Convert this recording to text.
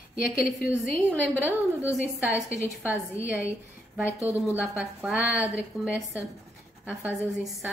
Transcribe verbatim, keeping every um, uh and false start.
E aquele friozinho, lembrando dos ensaios que a gente fazia, aí vai todo mundo lá pra quadra, começa a fazer os ensaios.